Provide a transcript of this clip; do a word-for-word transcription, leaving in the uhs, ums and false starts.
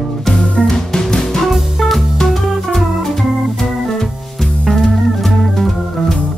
(no speech)